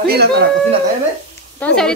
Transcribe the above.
Pila para la cocina también, ¿ves? Entonces.